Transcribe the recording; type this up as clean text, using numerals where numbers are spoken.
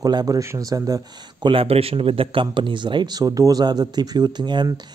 Collaborations and the collaboration with the companies, right? So those are the few things. And